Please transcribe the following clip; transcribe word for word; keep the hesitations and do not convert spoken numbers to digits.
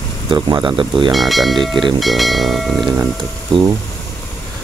Truk muatan tebu yang akan dikirim ke penggilingan tebu.